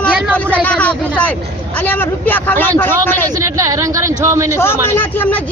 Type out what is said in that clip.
જેલમાં પુરાઈ સાહેબ, અને અમે રૂપિયા ખવડાવી 6 મહિને એટલે હેરાન કરે, 6 મહિને. 6 મહિનાથી અમને.